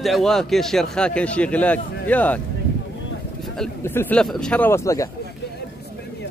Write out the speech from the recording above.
دعوه كاين شي رخا كاين شي غلاك ياك. الفلفله بشحال راه واصله كاع؟